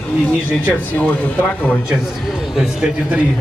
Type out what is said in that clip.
И нижняя часть всего это траковая часть, то есть 5,3.